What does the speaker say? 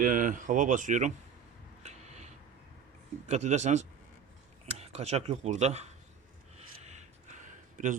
Hava basıyorum. Dikkat ederseniz kaçak yok burada. Biraz.